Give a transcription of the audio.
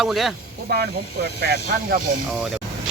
เนี่ย ผู้บ้านผมเปิด8,000ครับผม โอ้เดี๋ยว